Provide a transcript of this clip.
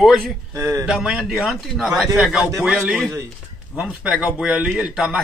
Hoje, da manhã adiante, nós vai pegar o boi ali. Vamos pegar o boi ali, ele tá mais.